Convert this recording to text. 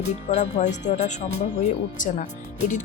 Edit করা, voice দেওয়াটা সম্ভব হয়ে উঠছে না। এডিট।